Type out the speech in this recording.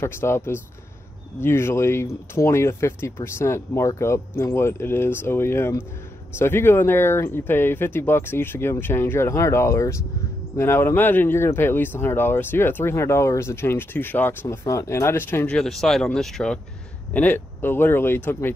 Truck stop is usually 20 to 50% markup than what it is OEM. So if you go in there, you pay 50 bucks each to get them changed, you're at $100. Then I would imagine you're going to pay at least $100. So you're at $300 to change two shocks on the front. And I just changed the other side on this truck, and it literally took me